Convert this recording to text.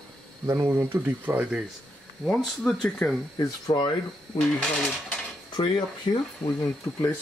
Then we're going to deep fry these. Once the chicken is fried, we have a tray up here. We're going to place